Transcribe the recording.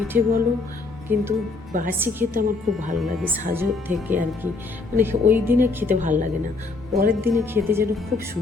পিঠে বলো, কিন্তু বাসি খেতে আমার খুব ভালো লাগে সাজর থেকে আর কি। মানে ওই দিনে খেতে ভালো লাগে না, পরের দিনে খেতে যেন খুব।